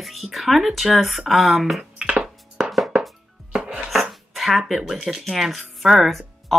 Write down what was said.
He kind of just tap it with his hands first.